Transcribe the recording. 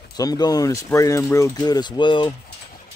So I'm going to spray them real good as well.